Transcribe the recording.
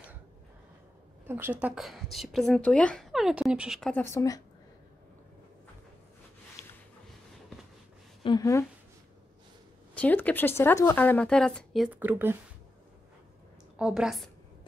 Także tak to się prezentuje, ale to nie przeszkadza w sumie. Cieniutkie prześcieradło, ale materac jest gruby. Obraz.